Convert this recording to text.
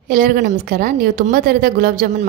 ಎಲ್ಲರಿಗೂ ನಮಸ್ಕಾರ. ನೀವು ತುಂಬ ಥರದ ಗುಲಾಬ್ ಜಾಮೂನ್.